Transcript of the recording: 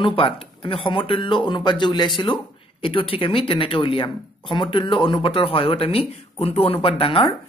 অনুপাত, আমি সমতুল্য অনুপাত যে উলিয়াইছিলো, এইটো ঠিক আমি তেনেকে উলিয়াম। সমতুল্য অনুপাতৰ সহায়ত আমি কোনটো অনুপাত ডাঙৰ।